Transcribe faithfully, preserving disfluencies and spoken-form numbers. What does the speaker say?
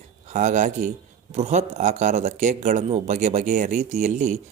ಹಾಗಾಗಿ ಬೃಹತ್ ಆಕಾರದ ಕೇಕ್ಗಳನ್ನು ಬಗೆ ಬಗೆಯ ರೀತಿಯಲ್ಲಿ.